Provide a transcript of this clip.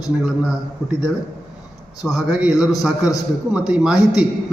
ಸೂಚನೆಗಳನ್ನು ಕೊಟ್ಟಿದ್ದೇವೆ. ಸೊ ಹಾಗಾಗಿ ಎಲ್ಲರೂ ಸಹಕರಿಸಬೇಕು ಮತ್ತು ಈ ಮಾಹಿತಿ.